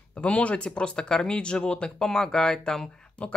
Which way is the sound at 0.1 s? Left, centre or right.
Left.